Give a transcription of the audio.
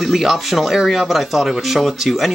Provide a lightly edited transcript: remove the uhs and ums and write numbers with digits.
Completely optional area, but I thought I would show it to you anyway.